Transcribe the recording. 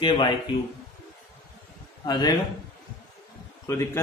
के Y cube आ जाएगा, कोई दिक्कत।